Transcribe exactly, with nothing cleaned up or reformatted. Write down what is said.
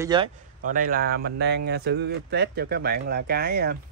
Thế giới. Còn đây là mình đang sử test cho các bạn là cái.